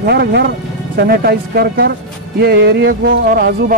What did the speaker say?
घर घर सैनिटाइज कर कर ये एरिया को और आजू।